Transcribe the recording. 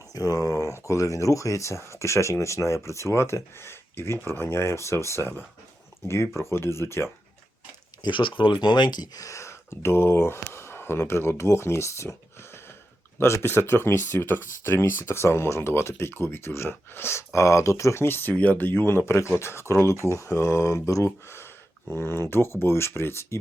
Коли він рухається, кишечник починає працювати, і він проганяє все в себе. І проходить взуття. Якщо ж кролик маленький, до, наприклад, 2 місяців, навіть після 3 місяців, так, 3 місяці так само можна давати 5 кубиків вже. А до 3 місяців я даю, наприклад, кролику, беру двохкубовий шприц і